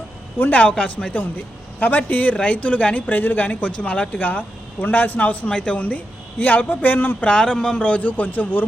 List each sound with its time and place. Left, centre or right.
0.3 s speech: left
0.8 s speech: left
7.3 s speech: centre
7.8 s speech: left